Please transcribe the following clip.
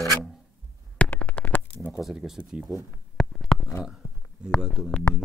una cosa di questo tipo, a elevato al meno.